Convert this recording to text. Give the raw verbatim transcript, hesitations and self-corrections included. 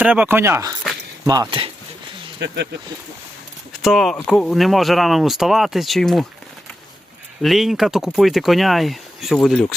Треба коня мати. Хто ку- не може рано вставати, чи йому лінька, то купуйте коня, і все буде люкс.